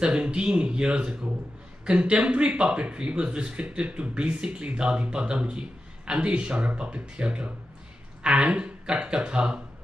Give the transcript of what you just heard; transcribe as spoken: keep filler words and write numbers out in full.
seventeen years ago, contemporary puppetry was restricted to basically Dadi Pudumjee and the Ishara Puppet Theatre and Katkatha.